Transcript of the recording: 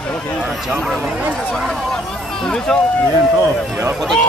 Permiso. Bien, todo.